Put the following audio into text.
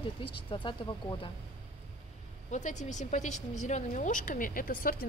2020 года. Вот с этими симпатичными зелеными ушками это сорт.